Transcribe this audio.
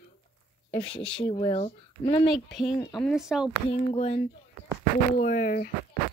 If she will. I'm gonna sell Penguin for.